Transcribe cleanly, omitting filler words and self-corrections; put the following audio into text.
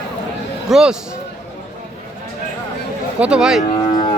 Cross কত ভাই?